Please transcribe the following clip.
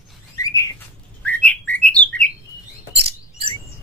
(no speech)